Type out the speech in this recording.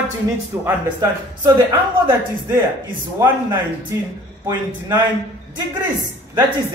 You need to understand. So the angle that is there is 119.9 degrees. That is